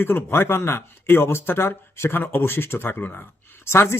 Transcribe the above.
কোনো ভয় পান না, এই অবস্থাটার সেখানে অবশিষ্ট থাকলো না। সার্জিস।